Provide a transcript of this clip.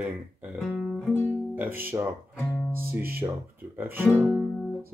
Playing F sharp, C sharp to F sharp.